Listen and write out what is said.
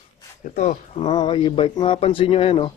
Ito, mga ka-e-bike, mapapansin nyo ayan, oh.